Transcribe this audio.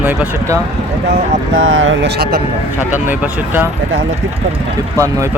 এই পাশেরটা? এটাও আপনার হলো 57। 57। এই পাশেরটা? এটা হলো 53। 53। এই।